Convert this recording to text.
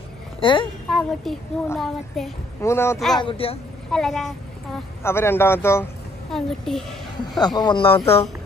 ആൺകുട്ടി. മൂന്നാമത്തെ. മൂന്നാമത്തത് ആൺകുട്ടിയാ? അല്ല. അപ്പൊ രണ്ടാമത്തോ? ആൺകുട്ടി. അപ്പൊ ഒന്നാമത്തോ?